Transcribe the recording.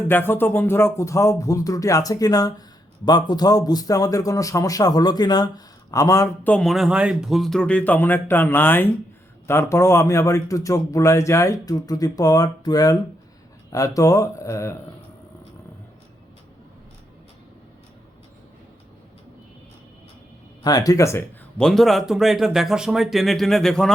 দেখো তো বন্ধুরা, কোথাও ভুল ত্রুটি আছে কি না বা কোথাও বুঝতে আমাদের কোনো সমস্যা হলো কি না। আমার তো মনে হয় ভুল ত্রুটি তেমন একটা নাই, তারপরেও আমি আবার একটু চোখ বুলায় যাই। 2 to the power 12, তো হ্যাঁ ঠিক আছে বন্ধুরা, তোমরা এটা দেখার সময় টেনে টেনে দেখো না।